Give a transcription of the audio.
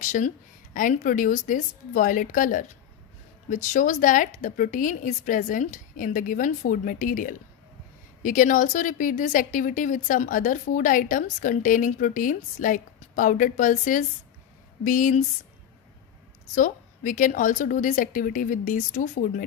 And produce this violet color, which shows that the protein is present in the given food material. You can also repeat this activity with some other food items containing proteins like powdered pulses, beans. So we can also do this activity with these two food materials.